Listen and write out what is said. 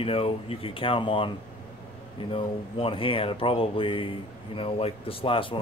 You could count them on, one hand. It probably, like this last one.